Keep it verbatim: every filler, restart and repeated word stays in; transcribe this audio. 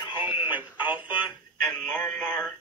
Home with Alpha and Lormar.